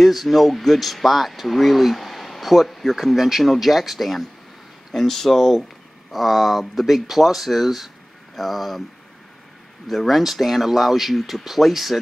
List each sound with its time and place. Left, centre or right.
0.0 s speech: centre
9.8 s speech: centre